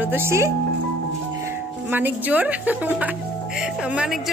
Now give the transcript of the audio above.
রোদসী, মানিক জোর, মানিক।